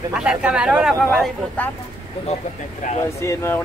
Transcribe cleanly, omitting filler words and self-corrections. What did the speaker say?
Hasta el camarógrafo va a disfrutar. Conozco esta entrada. Pues sí, no es.